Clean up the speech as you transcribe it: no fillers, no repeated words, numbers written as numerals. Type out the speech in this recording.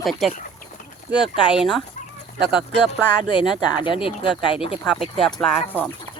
ก็จะ เกลือไก่เนาะ แล้วก็เกลือปลาด้วยนะจ๊ะเดี๋ยวนี้เกลือไก่เดี๋ยวจะพาไปเกลือปลาพร้อม